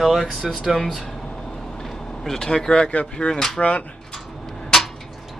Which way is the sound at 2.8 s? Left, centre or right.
Left.